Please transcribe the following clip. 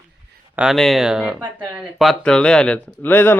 आणि नाही, पातळ आल्या. पातळ लय आल्यात लय जण.